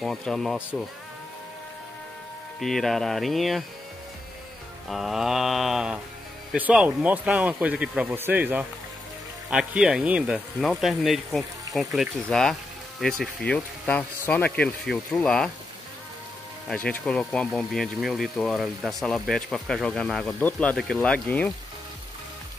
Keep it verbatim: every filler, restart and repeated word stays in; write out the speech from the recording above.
Contra o nosso pirararinha. Ah, pessoal, vou mostrar uma coisa aqui pra vocês, ó. Aqui ainda não terminei de concretizar esse filtro, tá? Só naquele filtro lá. A gente colocou uma bombinha de mil litros hora da Salabete para ficar jogando água do outro lado daquele laguinho.